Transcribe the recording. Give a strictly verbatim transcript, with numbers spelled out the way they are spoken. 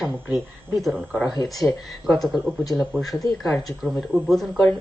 সামগ্রী বিতরণ করা হয়েছে। গতকাল উপজেলা পরিষদে এই কার্যক্রমের উদ্বোধন করেন।